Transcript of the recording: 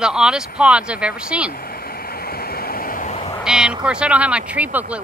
The oddest pods I've ever seen. And of course, I don't have my tree booklet